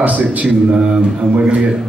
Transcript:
Classic tune, and we're going to get